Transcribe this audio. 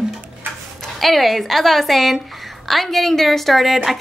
Anyways, as I was saying, I'm getting dinner started. I